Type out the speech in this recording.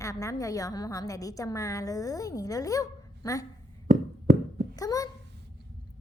อาบน้ำหยอๆหอมๆ Daddy จะมาเลย นี่เร็วๆ มา Come on.